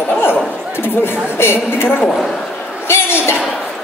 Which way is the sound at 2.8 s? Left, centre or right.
Left.